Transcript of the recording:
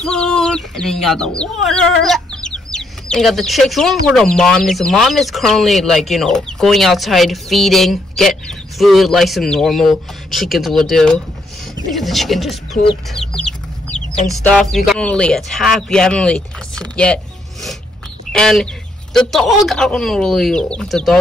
Food, and then you got the water. And you got the chick. Show where the mom is. The mom is currently, like, going outside feeding, get food like some normal chickens would do. Because the chicken just pooped and stuff. You got really attacked. We haven't really tested yet. And the dog, I don't really, the dog.